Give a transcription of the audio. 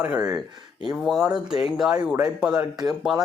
இவ்வாறு தேங்காய் உடைப்பதற்கு பல